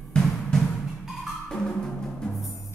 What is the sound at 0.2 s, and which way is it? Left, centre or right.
Music, centre.